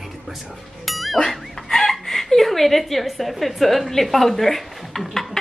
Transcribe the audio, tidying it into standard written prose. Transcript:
Made it myself. You made it yourself. It's only powder.